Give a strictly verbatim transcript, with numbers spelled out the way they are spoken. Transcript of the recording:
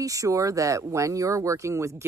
Be sure that when you're working with